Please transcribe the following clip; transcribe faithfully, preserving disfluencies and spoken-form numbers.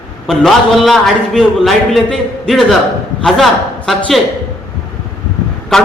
पण लॉजवाला अडीच bill, light bill येते दीड हजार, हजार, सातशे. काढून.